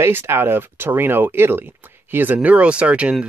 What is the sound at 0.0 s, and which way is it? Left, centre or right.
Speech, right.